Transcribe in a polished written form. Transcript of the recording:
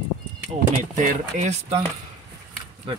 O meter esta.